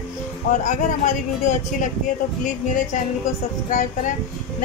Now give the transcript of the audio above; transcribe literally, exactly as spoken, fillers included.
और अगर हमारी वीडियो अच्छी लगती है तो प्लीज़ मेरे चैनल को सब्सक्राइब करें।